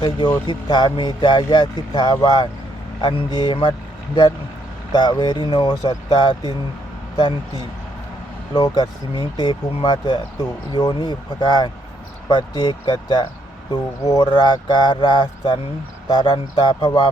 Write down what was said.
Diṭṭhā me cāpyadiṭṭhā vā aññe majjhattaverino, sattā tiṭṭhanti lokasmiṃ tebhummā catuyonikā, paccekacatuvokārā santarantā bhavā.